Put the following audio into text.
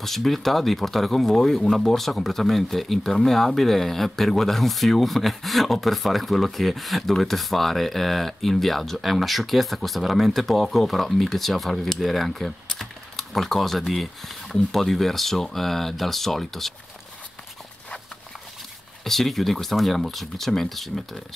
Possibilità di portare con voi una borsa completamente impermeabile per guardare un fiume o per fare quello che dovete fare in viaggio. È una sciocchezza, costa veramente poco, però mi piaceva farvi vedere anche qualcosa di un po' diverso dal solito. E si richiude in questa maniera molto semplicemente, si mette.